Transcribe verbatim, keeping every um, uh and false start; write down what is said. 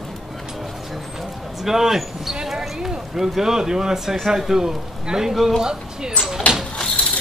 How's it going? Good, how are you? Good, good. You wanna say hi to Mango? I would love to.